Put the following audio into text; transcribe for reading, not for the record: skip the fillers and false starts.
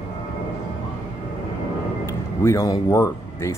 We don't work. They